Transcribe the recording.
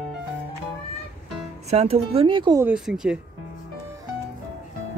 Sen tavukları niye kovalıyorsun ki?